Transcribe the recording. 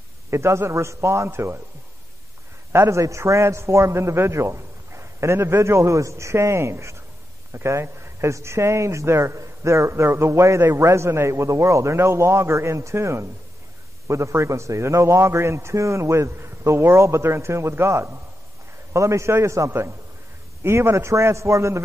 It doesn't respond to it. That is a transformed individual. An individual who has changed, okay, has changed the way they resonate with the world. They're no longer in tune with the frequency. They're no longer in tune with the world, but they're in tune with God. Well, let me show you something. Even a transformed individual